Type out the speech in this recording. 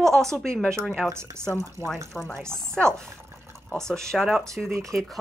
We'll also be measuring out some wine for myself. Also, shout out to the Cape